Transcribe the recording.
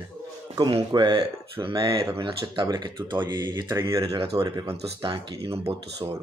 Comunque, secondo me è proprio inaccettabile che tu togli i tre migliori giocatori per quanto stanchi in un botto solo.